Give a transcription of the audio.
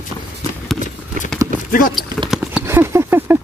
Likot.